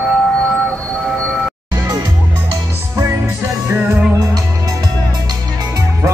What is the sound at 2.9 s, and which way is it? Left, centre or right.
Music, right.